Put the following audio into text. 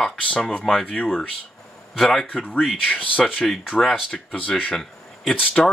Some of my viewers that I could reach such a drastic position. It started.